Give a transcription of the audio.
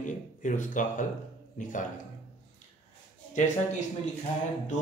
फिर उसका हल निकालेंगे। जैसा कि इसमें लिखा है, दो।